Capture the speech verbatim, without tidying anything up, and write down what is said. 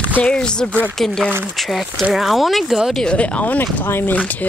There's the broken down tractor. I want to go to it. I want to climb into it.